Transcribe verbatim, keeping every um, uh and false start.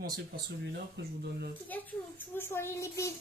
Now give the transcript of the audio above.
Commencer par celui-là, après je vous donne l'autre. Tu, tu veux soigner les bébés.